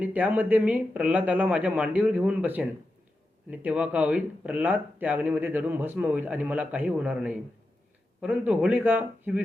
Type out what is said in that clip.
आणि त्यामध्ये मी प्रल्हादाला माझ्या मांडीवर घेऊन बसेन आणि तेव्हा का होईल, प्रल्हाद त्या अग्नीमध्ये जळून भस्म होईल आणि मला काही होणार नाही. परंतु होलिका ही.